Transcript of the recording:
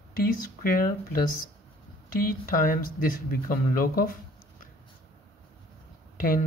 T square plus t times, this will become log of 10.